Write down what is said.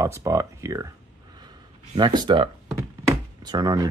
Hotspot here. Next step, turn on your